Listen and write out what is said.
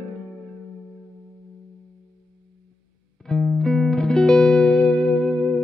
(no speech)